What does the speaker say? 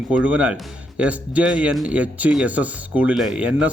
Kozhuvanal SJNHSS സ്കൂളിലെ NS.